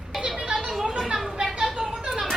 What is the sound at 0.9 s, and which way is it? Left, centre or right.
Speech, centre.